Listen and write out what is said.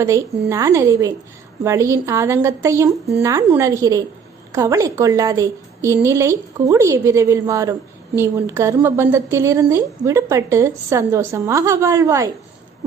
நான் அறிவேன். வலியின் ஆதங்கத்தையும் நான் உணர்கிறேன். கவலை கொள்ளாதே. இந்நிலை கூடிய விரைவில் மாறும். நீ உன் கர்ம பந்தத்திலிருந்து விடுபட்டு சந்தோஷமாக வாழ்வாய்.